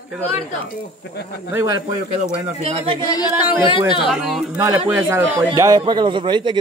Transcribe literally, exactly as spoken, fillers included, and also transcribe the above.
Quedó rico. No, igual el pollo quedó bueno al final. Le puse sal, no, no le puse sal al pollo. Ya después que lo sofreíste.